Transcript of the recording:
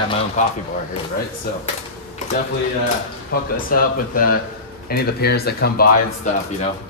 Have my own coffee bar here, right? So definitely hook us up with any of the pairs that come by and stuff, you know.